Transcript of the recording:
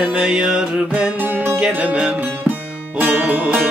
Yar ben gelemem.